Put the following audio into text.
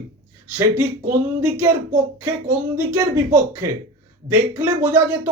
সেটি কোন দিকের পক্ষে কোন দিকের বিপক্ষে দেখলে বোঝা যেত।